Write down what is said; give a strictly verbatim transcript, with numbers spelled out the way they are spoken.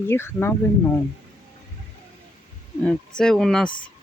Їх на вино. Це у нас.